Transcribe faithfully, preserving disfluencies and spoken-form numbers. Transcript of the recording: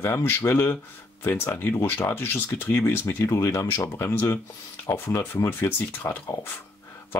Wärmeschwelle, wenn es ein hydrostatisches Getriebe ist mit hydrodynamischer Bremse, auf hundertfünfundvierzig Grad rauf.